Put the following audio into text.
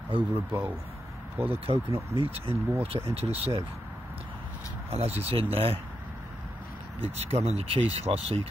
Over a bowl. Pour the coconut meat in water into the sieve. And as it's in there, it's gone on the cheesecloth so you